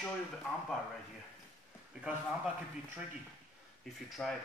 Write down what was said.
Show you the armbar right here, because the armbar can be tricky if you try it.